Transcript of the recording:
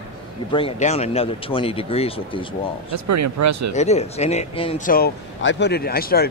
You bring it down another 20 degrees with these walls. That's pretty impressive. It is. And so I put it. I started.